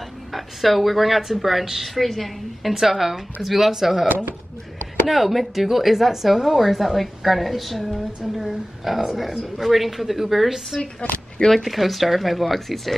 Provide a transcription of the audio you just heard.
So we're going out to brunch. It's freezing. In Soho, because we love Soho. No, MacDougal, is that Soho or is that like Greenwich? It's Soho, it's under. Oh, okay. We're waiting for the Ubers. Like, you're like the co-star of my vlogs these days.